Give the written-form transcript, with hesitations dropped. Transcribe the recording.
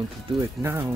To do it now.